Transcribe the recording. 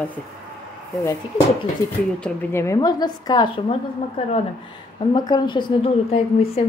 Рулетики, котлетики jutro będziemy. Можна з кашею, можна з макароном. А макарон щось не дуже, так як мій син.